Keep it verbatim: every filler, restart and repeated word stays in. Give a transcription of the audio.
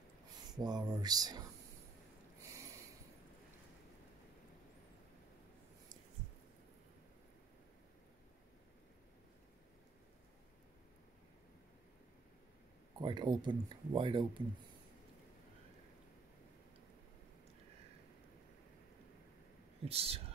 Flowers. Quite open, wide open. It's